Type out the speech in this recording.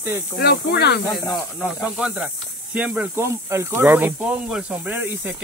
Lo juran. No, no, son contra. Siembro el corvo y pongo el sombrero y se